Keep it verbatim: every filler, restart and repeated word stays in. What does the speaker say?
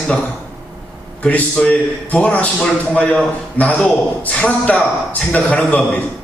생각하고 그리스도의 부활하심을 통하여 나도 살았다 생각하는 겁니다.